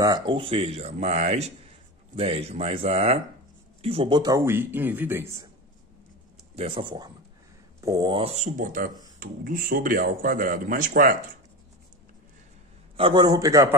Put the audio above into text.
A, ou seja, mais 10 mais A, e vou botar o i em evidência. Dessa forma. Posso botar tudo sobre A ao quadrado mais 4. Agora eu vou pegar a